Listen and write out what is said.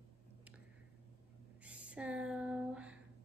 So.